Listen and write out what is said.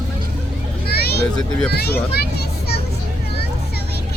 Lezzetli bir yapısı var.